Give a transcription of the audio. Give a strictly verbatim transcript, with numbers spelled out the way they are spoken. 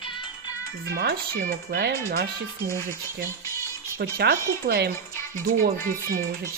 Змащуємо клеєм наші смужечки. Спочатку клеїмо довгі смужечки.